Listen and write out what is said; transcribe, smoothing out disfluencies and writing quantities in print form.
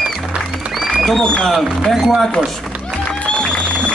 A doboknál Benkó Ákos.